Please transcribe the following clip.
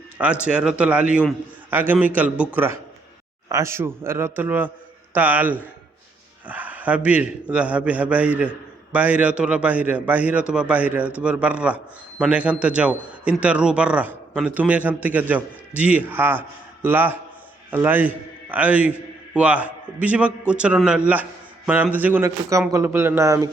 আজ এর অর্থ আলিউম আগামীকাল, বুকরা। আশু এর অর্থ হলো তাল। হাবির হাবি বাহিরে, বাহিরে অথবা বাহিরে, বাহিরে অথবা বাহিরে অথবা বাররা মানে এখান থেকে যাও। ইন্তার রু বাররা মানে তুমি এখান থেকে যাও। জি হা লাহ লাই আই ওয়াহ বেশিরভাগ উচ্চারণ হয় লাহ, মানে আমাদের যে কোনো একটা কাম করলে বলে না আমি।